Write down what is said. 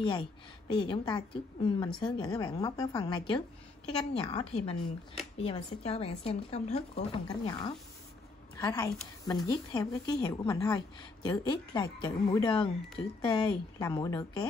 Vậy bây giờ chúng ta trước mình sẽ hướng dẫn các bạn móc cái phần này trước. Cái cánh nhỏ thì bây giờ mình sẽ cho các bạn xem cái công thức của phần cánh nhỏ. Ở đây mình viết theo cái ký hiệu của mình thôi. Chữ X là chữ mũi đơn, chữ T là mũi nửa kép.